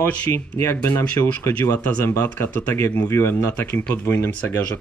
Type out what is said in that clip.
Osi, jakby nam się uszkodziła ta zębatka, to tak jak mówiłem, na takim podwójnym segerze.